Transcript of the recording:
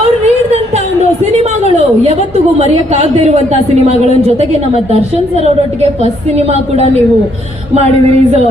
ಅವ್ರು ನೀಡಿದಂತ ಒಂದು ಸಿನಿಮಾಗಳು ಯಾವತ್ತಿಗೂ ಮರೆಯಕ್ಕಾಗದೇ ಇರುವಂತಹ ಸಿನಿಮಾಗಳ ಜೊತೆಗೆ ನಮ್ಮ ದರ್ಶನ್ ಸರ್ ಅವರೊಟ್ಟಿಗೆ ಫಸ್ಟ್ ಸಿನಿಮಾ ಕೂಡ ನೀವು ಮಾಡಿದಿರಿ. ಸೊ.